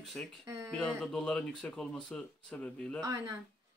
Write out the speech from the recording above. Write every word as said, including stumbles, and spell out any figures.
Yüksek. Ee, Biraz da doların yüksek olması sebebiyle. Aynen.